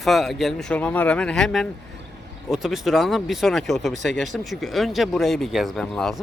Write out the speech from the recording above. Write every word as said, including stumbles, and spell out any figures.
Gelmiş olmama rağmen hemen otobüs durağından bir sonraki otobüse geçtim. Çünkü önce burayı bir gezmem lazım.